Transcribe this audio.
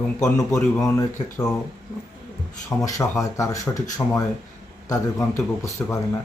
এবং পণ্য পরিবহনের ক্ষেত্রেও সমস্যা হয়, তারা সঠিক সময়ে তাদের গন্তব্যে পৌঁছতে পারে না।